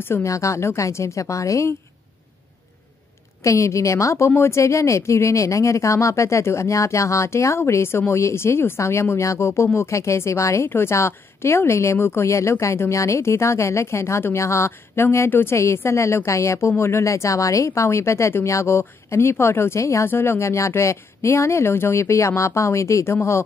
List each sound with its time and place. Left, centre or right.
0.0 s speech: left
3.4 s speech: left